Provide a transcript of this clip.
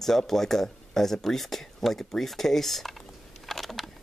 Up like a briefcase.